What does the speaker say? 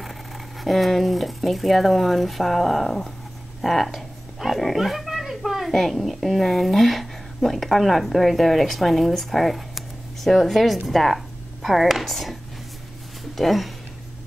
And make the other one follow that pattern thing. And then, like, I'm not very good at explaining this part. So there's that part.